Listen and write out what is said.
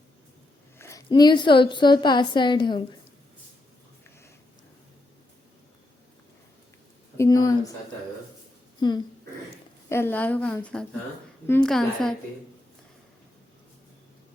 ನೀವು ಸ್ವಲ್ಪ ಸ್ವಲ್ಪ ಆ ಸೈಡ್ ಹೋಗಿ. ಇನ್ನೂ ಒಂದು. ಎಲ್ಲಾರು ಕಾಣಿಸಾತ. ಹ್ಞೂ, ಕಾಣಿಸಾತ.